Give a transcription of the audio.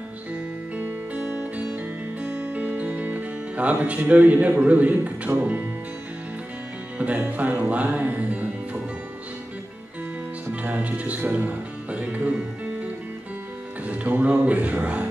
Ah, but you know you're never really in control when that final line unfolds. Sometimes you just gotta let it go, 'cause it don't always rhyme.